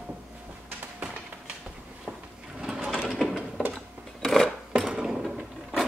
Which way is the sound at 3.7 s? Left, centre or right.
Centre.